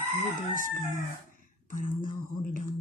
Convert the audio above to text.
Few days, gano'n. Parang nahuhuli lang.